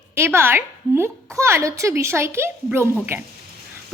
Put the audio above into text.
এবার মুখ্য আলোচ্য বিষয় কি? ব্রহ্মজ্ঞান।